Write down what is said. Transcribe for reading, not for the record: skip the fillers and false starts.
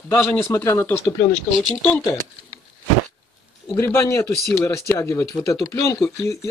Даже несмотря на то, что пленочка очень тонкая, у гриба нету силы растягивать вот эту пленку и